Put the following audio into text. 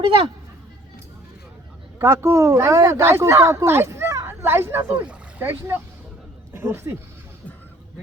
কাকু, এই কাকু, কাকু। যাইস না তুই, যাইস না। করছি।